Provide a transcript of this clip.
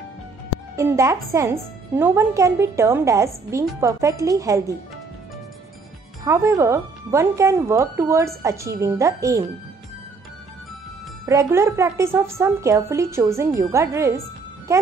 In that sense, no one can be termed as being perfectly healthy. However, one can work towards achieving the aim. Regular practice of some carefully chosen yoga drills can